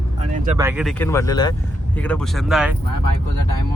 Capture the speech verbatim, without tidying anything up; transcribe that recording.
आणि यांच्या बॅगे डिकेन भरलेलं आहे. इकडे भूषणदा आहे. माझ्या बायकोचा टाइम.